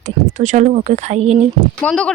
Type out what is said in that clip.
তো চলো ওকে খাইয়ে নিই। বন্ধ।